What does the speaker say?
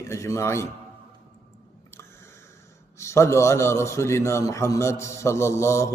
Ecmaîn. Sallu ala Resulina Muhammed sallallahu.